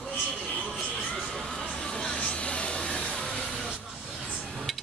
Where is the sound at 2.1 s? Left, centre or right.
Left.